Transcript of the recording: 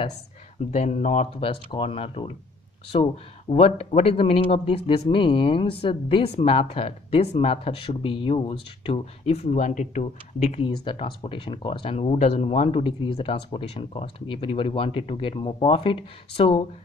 S, then northwest corner rule. So what is the meaning of this? This means this method should be used to if we wanted to decrease the transportation cost. And who doesn't want to decrease the transportation cost? Everybody wanted to get more profit. So